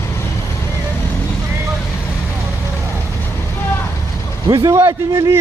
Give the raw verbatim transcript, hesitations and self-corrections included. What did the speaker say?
Вызывайте милицию!